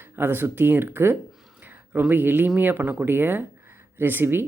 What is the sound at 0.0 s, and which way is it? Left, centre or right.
Speech, right.